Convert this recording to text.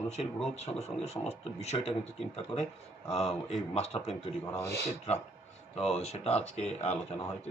মানুষের গ্রোথ সঙ্গে সঙ্গে সমস্ত বিষয়টা কিন্তু চিন্তা করে এই মাস্টার প্ল্যান তৈরি করা হয়েছে, ড্রাফট। তো সেটা আজকে আলোচনা হয়েছে।